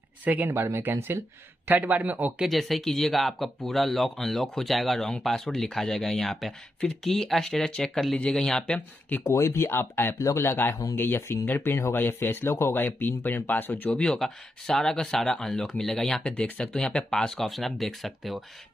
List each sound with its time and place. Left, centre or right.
0.2 s speech: right
0.7 s speech: right
1.7 s a man's voice: right
2.4 s speech: centre
9.2 s speech: left
10.1 s speech: left
10.4 s speech: left
12.8 s speech: left
13.9 s speech: centre
16.2 s speech: left; by 18.4 s centre